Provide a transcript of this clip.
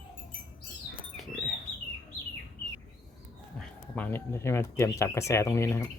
โอเค ประมาณนี้เดี๋ยวมาเตรียมจับกระแสตรงนี้นะครับ